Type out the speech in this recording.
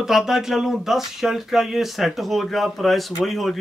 बताता चलूँ, 10 शर्ट का ये सेट होगा, प्राइस वही होगी।